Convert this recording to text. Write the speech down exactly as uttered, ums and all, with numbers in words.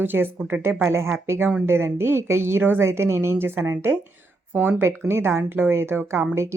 చేసుకుంటుంటే భలే హ్యాపీగా ఉండేదండి. ఇక ఈ రోజు అయితే నేనేం చేశానంటే ఫోన్ పెట్టుకుని దాంట్లో ఏదో కామెడీ.